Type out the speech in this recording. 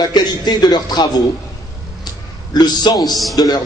La qualité de leurs travaux, le sens de leur